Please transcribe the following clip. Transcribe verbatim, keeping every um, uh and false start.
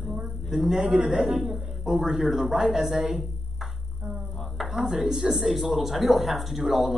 The negative eight over here to the right as a Um, positive. It just saves a little time. You don't have to do it all in one.